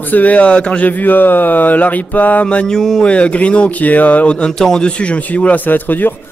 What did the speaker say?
Quand j'ai vu Laripa, Manu et Grino qui est un temps au-dessus, je me suis dit oula, ça va être dur.